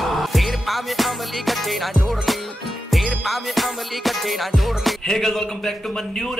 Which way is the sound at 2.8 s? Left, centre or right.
Centre.